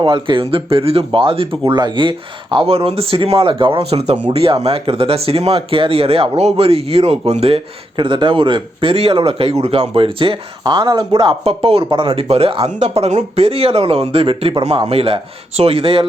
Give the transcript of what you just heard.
வாழ்க்கை வந்து பெரிதும் பாதிப்புக்கு உள்ளாகி அவர் வந்து சினிமாவில் கவனம் செலுத்த முடியாமல் கிட்டத்தட்ட சினிமா கேரியரே அவ்வளோ பெரிய ஹீரோவுக்கு வந்து கிட்டத்தட்ட ஒரு பெரிய அளவில் கை கொடுக்காம போயிடுச்சு. ஆனாலும் கூட அப்பப்போ ஒரு படம் நடிப்பார். அந்த படங்களும் பெரிய அளவில் வந்து வெற்றி படமாக அமையல. ஸோ இதையெல்லாம்.